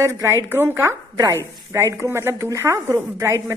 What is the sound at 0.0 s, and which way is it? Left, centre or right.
Speech, right.